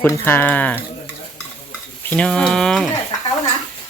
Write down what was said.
คุณค่ะ พี่น้อง แต่เขานะ